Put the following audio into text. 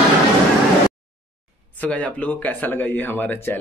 So guys आप लोगों को कैसा लगा ये हमारा चैलेंज?